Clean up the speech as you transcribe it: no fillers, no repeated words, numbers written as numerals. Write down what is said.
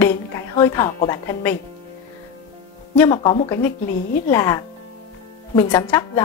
Đến cái hơi thở của bản thân mình. Nhưng mà có một cái nghịch lý là mình dám chắc rằng.